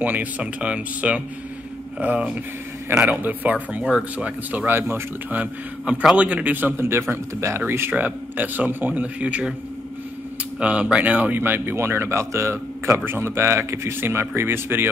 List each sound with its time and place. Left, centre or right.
0.0 s a man's voice: right
3.8 s speech: centre
4.6 s a man's voice: right
5.4 s a man's voice: right
7.9 s a man's voice: right
10.6 s a man's voice: right
11.4 s speech: right
13.0 s a man's voice: right